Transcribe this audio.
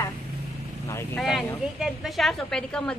Ayan, Nakikita nyo? Gated pa siya. So, pwede kang mag